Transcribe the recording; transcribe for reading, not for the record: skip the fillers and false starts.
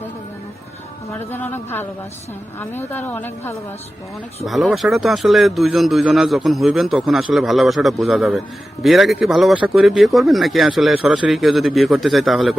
দেখে যেন আমার যেন অনেক ভালোবাসে, আমিও তার অনেক ভালোবাসবো, অনেক। ভালোবাসাটা তো আসলে দুইজন দুইজনা যখন হইবেন তখন আসলে ভালোবাসাটা বোঝা যাবে। বিয়ের আগে কি ভালোবাসা করে বিয়ে করবেন নাকি আসলে সরাসরি কেউ যদি বিয়ে করতে চায় তাহলে?